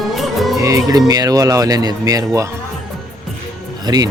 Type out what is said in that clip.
हे इकडे मेरवा लावल्याने आहेत, मेरवा हरिण.